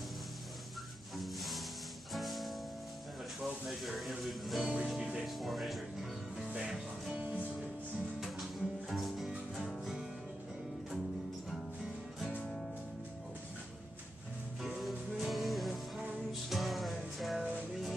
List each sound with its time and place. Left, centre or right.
1.1 s music: centre
3.3 s speech: centre
6.4 s music: centre
7.2 s music: right
8.2 s music: centre
14.7 s music: centre